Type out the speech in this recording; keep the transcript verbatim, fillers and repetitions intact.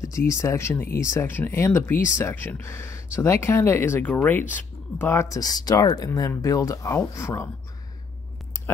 The D section, the E section, and the B section. So that kinda is a great spot to start and then build out from.